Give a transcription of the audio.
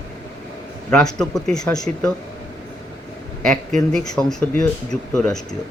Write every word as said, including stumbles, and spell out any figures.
রাষ্ট্রপতি শাসিত, এককেন্দ্রিক সংসদীয় যুক্তরাষ্ট্রীয়।